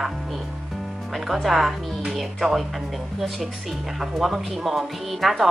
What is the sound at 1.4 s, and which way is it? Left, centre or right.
A woman's voice, centre.